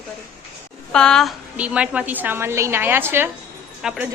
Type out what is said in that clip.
પપ્પા ડીમાર્ટમાંથી સામાન લઈને આવ્યા છે. આપણે.